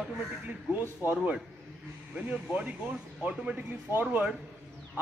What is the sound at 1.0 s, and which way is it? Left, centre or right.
Speech, right.